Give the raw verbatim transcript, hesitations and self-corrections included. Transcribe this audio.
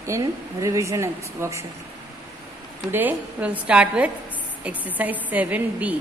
In revision worksheet. Today we will start with exercise seven B.